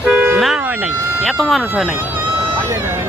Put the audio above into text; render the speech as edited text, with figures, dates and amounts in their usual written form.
না, হয় নাই, এত মানুষ হয় নাই।